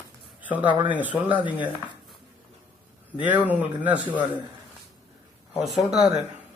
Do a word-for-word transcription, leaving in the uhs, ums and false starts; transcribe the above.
சொல்கிறாப்புல, நீங்கள் சொல்லாதீங்க, தேவன் உங்களுக்கு என்ன செய்வார்? அவர் சொல்கிறாரு.